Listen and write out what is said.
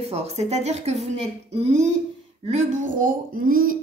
Fort. C'est-à-dire que vous n'êtes ni le bourreau, ni